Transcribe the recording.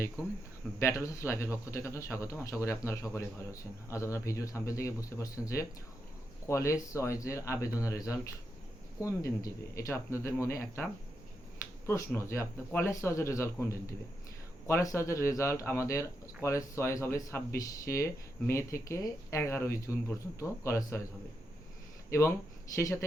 আলাইকুম, battles of লাইফের পক্ষ থেকে আপনার স্বাগতম। আশা করি আপনারা সকলেই ভালো আছেন। আজ আপনারা ভিডিও থাম্বনেল থেকে বুঝতে পারছেন যে কলেজ চয়েসের আবেদনের রেজাল্ট কোন দিন দিবে। এটা আপনাদের মনে একটা প্রশ্ন যে আপনার কলেজ চয়েসের রেজাল্ট কোন দিন দিবে। কলেজ চয়েসের রেজাল্ট আমাদের কলেজ চয়েস হবে 26শে মে থেকে 11ই জুন পর্যন্ত কলেজ চয়েস হবে এবং সেই সাথে।